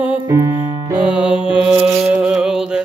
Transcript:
A world.